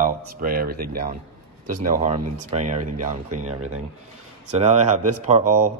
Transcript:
Out, spray everything down. There's no harm in spraying everything down and cleaning everything. So now that I have this part all